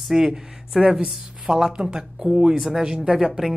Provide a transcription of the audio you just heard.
Você deve falar tanta coisa, né? A gente deve aprender.